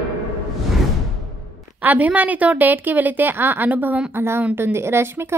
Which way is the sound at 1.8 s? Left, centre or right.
Right.